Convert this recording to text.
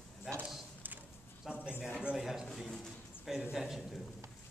And that's something that really has to be paid attention to.